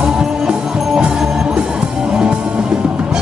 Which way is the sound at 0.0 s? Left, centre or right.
Centre.